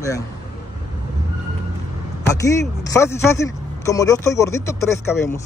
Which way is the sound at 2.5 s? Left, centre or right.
Centre.